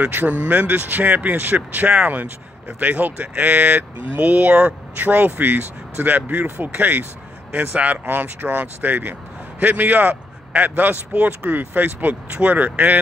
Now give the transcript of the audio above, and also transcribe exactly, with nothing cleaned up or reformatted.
A tremendous championship challenge if they hope to add more trophies to that beautiful case inside Armstrong Stadium. Hit me up at The Sports Groove, Facebook, Twitter, and